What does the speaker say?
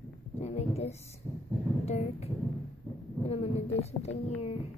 I make this dark, and I'm gonna do something here.